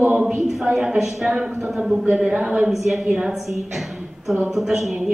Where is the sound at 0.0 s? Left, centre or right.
Right.